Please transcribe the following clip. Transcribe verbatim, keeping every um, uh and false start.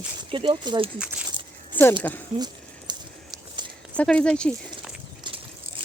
किती वाजता जायची? चल का सकाळी जायची.